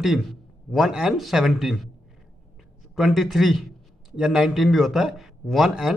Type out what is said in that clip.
1 and 17, 23 या 19 भी होता है, 1 एंड।